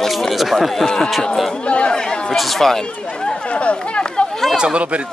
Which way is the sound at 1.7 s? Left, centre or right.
Left.